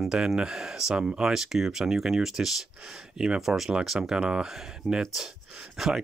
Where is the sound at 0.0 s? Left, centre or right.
Centre.